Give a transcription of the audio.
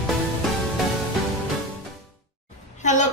Hello.